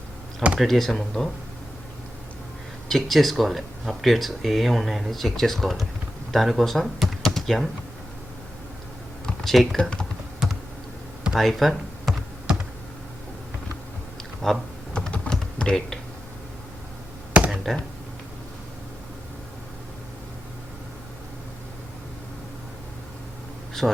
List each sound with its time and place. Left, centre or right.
0.6 s speech: centre
2.9 s speech: centre
9.2 s computer keyboard: centre
11.3 s speech: centre
12.5 s computer keyboard: centre
14.4 s speech: centre
14.9 s typing: centre
17.3 s tap: right
23.8 s speech: centre